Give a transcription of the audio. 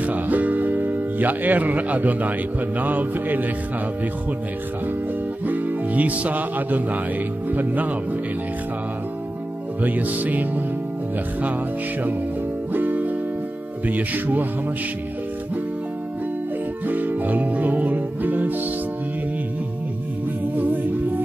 יאר אדוני פניו אליך ויחונך. יישא אדוני פניו אליך וישים לך שלום. בישוע המשיח. The Lord bless thee.